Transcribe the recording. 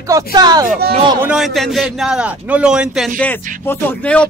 Costado. No, vos no entendés nada, no lo entendés. Vos sos neo.